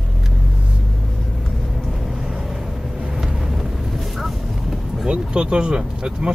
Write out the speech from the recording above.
Вот то тоже. Это.